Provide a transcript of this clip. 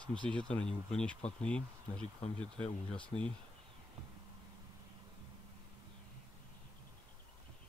Myslím si, že to není úplně špatný, neříkám, že to je úžasný.